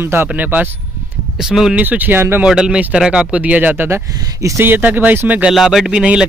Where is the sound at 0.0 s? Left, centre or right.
Right.